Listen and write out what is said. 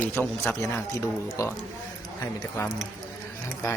ช่องขุมทรัพย์พญานาคที่ดูอยู่ก็ ให้มีแต่ความ ร่างกาย